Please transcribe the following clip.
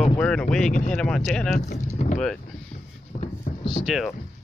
Wearing a wig in Hannah Montana, but still.